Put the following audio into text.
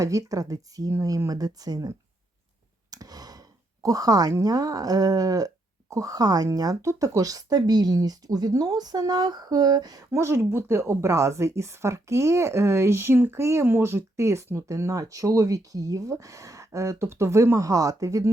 Від традиційної медицини. Кохання. Тут також стабільність у відносинах, можуть бути образи і сварки, жінки можуть тиснути на чоловіків, тобто вимагати від